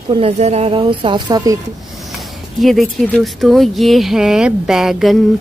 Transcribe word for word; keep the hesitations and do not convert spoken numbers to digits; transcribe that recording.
को नज़र आ रहा हो साफ साफ एक। ये देखिए दोस्तों, ये है बैगन।